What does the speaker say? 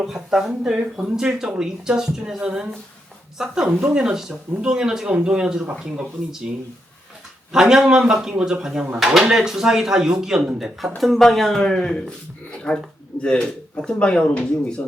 갔다 한들 본질적으로 입자 수준에서는 싹 다 운동에너지죠. 운동에너지가 운동에너지로 바뀐 것 뿐이지. 방향만 바뀐 거죠, 방향만. 원래 주사위 다 6이었는데 같은 방향을 이제 같은 방향으로 움직이고 있었는데.